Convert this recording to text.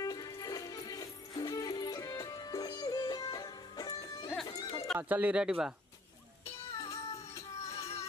हाँ, चलिए रेडी बा।